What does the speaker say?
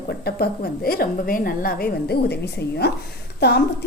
கொட்டைப்பாக்கு வந்து ரொம்பவே நல்லாவே வந்து உதவி செய்யும். தாம்பத்திய